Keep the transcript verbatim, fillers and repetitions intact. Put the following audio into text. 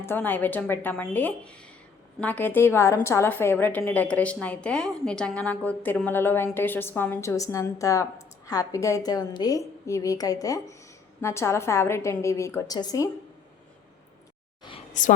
నైవేద్యం పెట్టామండి. నాకైతే ఈ వారం చాలా ఫేవరెట్ అండి డెకరేషన్ అయితే. నిజంగా నాకు తిరుమలలో వెంకటేశ్వర స్వామిని చూసినంత హ్యాపీగా అయితే ఉంది ఈ వీక్ అయితే. నాకు చాలా ఫేవరెట్ అండి ఈ వీక్ వచ్చేసి.